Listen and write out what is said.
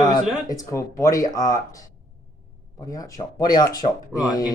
Is it at? It's called Body Art Shop. Body Art Shop. Right,